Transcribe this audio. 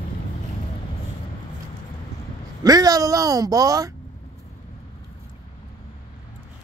Leave that alone, boy.